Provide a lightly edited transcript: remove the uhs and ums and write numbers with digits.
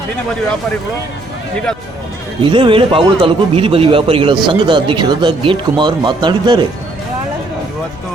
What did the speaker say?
ಬೀದಿ ಬದಿ ವ್ಯಾಪಾರಿಗಳು ಈಗ ಇದೇ ವೇಳೆ ಪಾವಗಡ ತಾಲೂಕು ಬೀದಿ ಬದಿ ವ್ಯಾಪಾರಿಗಳ ಸಂಘದ ಅಧ್ಯಕ್ಷರಾದ ಗೇಟ್ ಕುಮಾರ್ ಮಾತನಾಡಿದ್ದಾರೆ. ಇವತ್ತು.